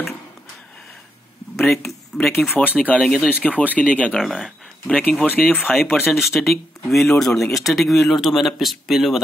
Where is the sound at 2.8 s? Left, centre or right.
Left.